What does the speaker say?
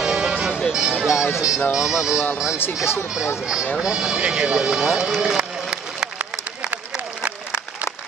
Ja, és... No, home, però el Ramsey, que sorpresa. A veure, li ha donat.